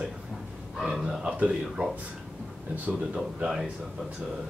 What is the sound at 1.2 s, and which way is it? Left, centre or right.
Speech, right.